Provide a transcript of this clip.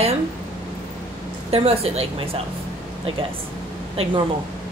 Them. They're mostly like myself, like us, like normal.